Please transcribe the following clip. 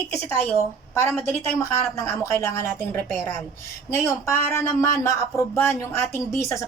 Kasi tayo, para madali tayong makahanap ng amo, kailangan nating referral. Ngayon, para naman ma-aproban yung ating visa sa